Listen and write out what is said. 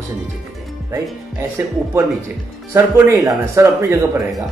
से नीचे देखें, राइट। ऐसे ऊपर नीचे, सर को नहीं हिलाना, सर अपनी जगह पर रहेगा।